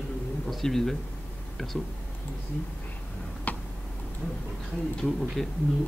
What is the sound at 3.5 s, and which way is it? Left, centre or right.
Tick-tock, left.